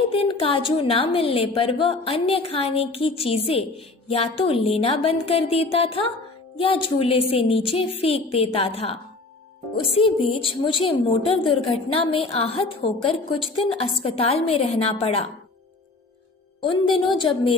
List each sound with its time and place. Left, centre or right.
0.1 s a woman's voice: left
16.7 s a woman's voice: centre